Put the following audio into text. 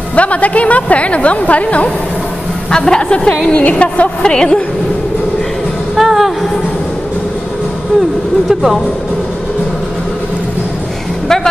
Vamos até queimar a perna, vamos, pare não. Abraça a perninha que tá sofrendo. Ah, muito bom.